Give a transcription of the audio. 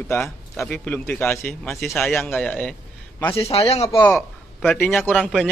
Juta, tapi belum dikasih, masih sayang kayak. Masih sayang apa batinya kurang banyak?